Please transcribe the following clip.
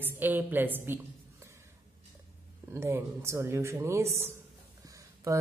A plus B. Then solution is,